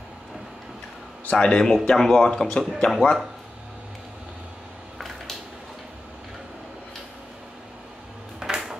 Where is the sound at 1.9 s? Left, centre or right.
Centre.